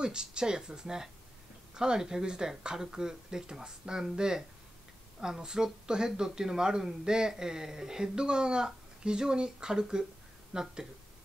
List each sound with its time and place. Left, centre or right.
0.0 s speech: centre